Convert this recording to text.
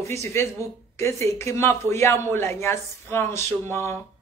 Sur Facebook, que c'est écrit Mafoyamo Lagnasse, franchement.